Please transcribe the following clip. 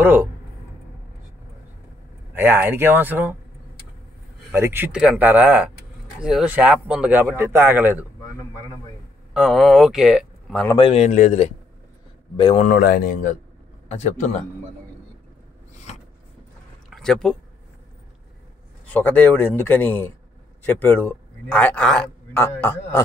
ఎవరు? అయ్యా ఆయనకేం అవసరం? పరీక్షిత్తుకి అంటారా? ఏదో శాపం ఉంది కాబట్టి తాగలేదు. ఓకే, మన భయం ఏం లేదులే, భయం ఉన్నోడు ఆయన ఏం కాదు అని చెప్తున్నా. చెప్పు, శుకదేవుడు ఎందుకని చెప్పాడు?